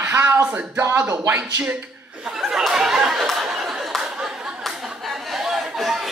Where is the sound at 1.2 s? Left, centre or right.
Right.